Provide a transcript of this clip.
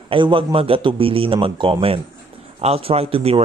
ay huwag mag-atubili na mag-comment. I'll try to be